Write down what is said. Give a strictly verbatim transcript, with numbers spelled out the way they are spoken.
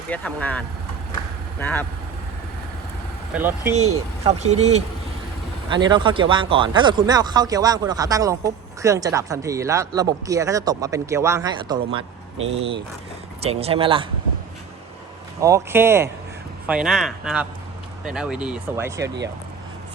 เอ บี เอส ทำงาน นะครับ เป็นรถที่ขับขี่ดี อันนี้ต้องเข้าเกียร์ว่างก่อน ถ้าเกิดคุณไม่เอาเข้าเกียร์ว่างคุณเอาขาตั้งลงปุ๊บ เครื่องจะดับทันที แล้วระบบเกียร์ก็จะตกมาเป็นเกียร์ว่างให้อัตโนมัติ นี่ เจ๋งใช่ไหมล่ะ โอเค ไฟหน้านะครับ เป็น LED สวยเชียวเดียว